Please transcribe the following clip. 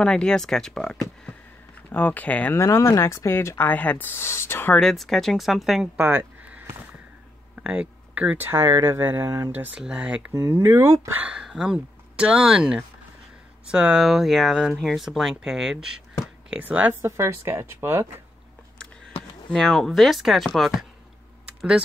An idea sketchbook. Okay, and then on the next page, I had started sketching something, but I grew tired of it and I'm just like, nope, I'm done. So yeah, then here's the blank page. Okay, so that's the first sketchbook. Now this sketchbook, this